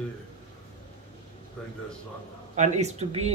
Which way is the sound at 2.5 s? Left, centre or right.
Right.